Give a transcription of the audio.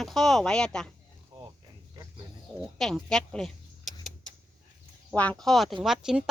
ข้อไว้อะจ้ะ ข้อแกงแก๊กเลยนะ โอ้แก่งแก๊กเลย วางข้อถึงว่าชิ้น